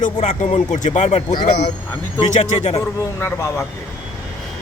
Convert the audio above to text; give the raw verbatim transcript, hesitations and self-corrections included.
উপর আক্রমণ করছে বারবার, প্রতিবাদ আমি তো অনুরোধ বিচার চেয়ে যারা করবো ওনার বাবাকে।